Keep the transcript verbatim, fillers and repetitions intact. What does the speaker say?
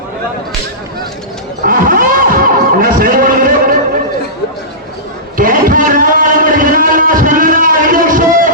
ఆహా! నా సైడ్ కేక రావాలి జనాల స్పందన. ఐదు.